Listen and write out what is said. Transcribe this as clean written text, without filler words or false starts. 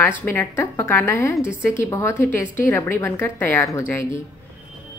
5 minute तक पकाना है, जिससे कि बहुत ही टेस्टी रबड़ी बनकर तैयार हो जाएगी।